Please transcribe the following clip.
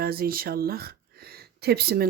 İnşallah. Tepsimin.